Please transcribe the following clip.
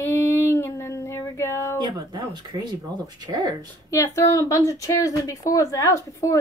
And then here we go. Yeah, but that was crazy, but all those chairs. Yeah, throwing a bunch of chairs in before. That was before.